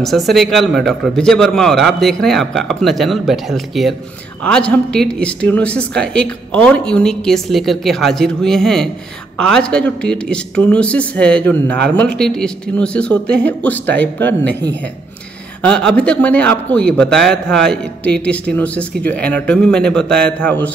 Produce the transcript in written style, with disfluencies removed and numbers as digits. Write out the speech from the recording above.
सत श्री अकाल, मैं डॉक्टर विजय वर्मा और आप देख रहे हैं आपका अपना channel wait health care. आज हम टीट स्टेनोसिस का एक और यूनिक केस लेकर के हाजिर हुए हैं। आज का जो टीट स्टेनोसिस है, जो normal teat stenosis होते हैं उस टाइप का नहीं है। अभी तक मैंने आपको ये बताया था टीट स्टेनोसिस की जो एनाटॉमी मैंने बताया था, उस